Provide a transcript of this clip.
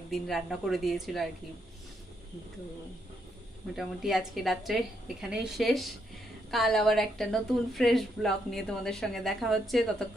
দিন রান্না করে দিয়েছিল আর কি। তো মোটামুটি আজকে রাত্রে এখানেই শেষ। কাল আবার একটা নতুন ফ্রেশ ব্লগ নিয়ে তোমাদের সঙ্গে দেখা হচ্ছে। ততক্ষণ।